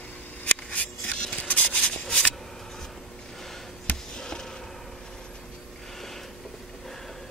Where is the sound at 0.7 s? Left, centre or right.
Left; by 2.3 s centre.